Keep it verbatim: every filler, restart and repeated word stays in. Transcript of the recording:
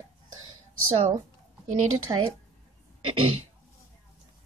So you need to type.